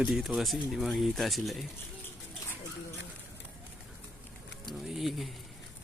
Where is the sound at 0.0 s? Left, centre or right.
Centre.